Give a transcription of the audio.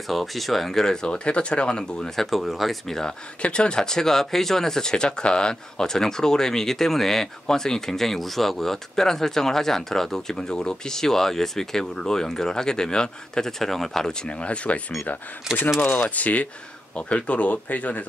PC와 연결해서 tether 촬영하는 부분을 살펴보도록 하겠습니다. 캡처원 자체가 페이지원에서 제작한 전용 프로그램이기 때문에 호환성이 굉장히 우수하고요. 특별한 설정을 하지 않더라도 기본적으로 PC와 USB 케이블로 연결을 하게 되면 tether 촬영을 바로 진행을 할 수가 있습니다. 보시는 바와 같이 별도로 페이지원에서